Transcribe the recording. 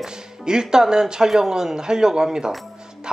일단은 촬영은 하려고 합니다.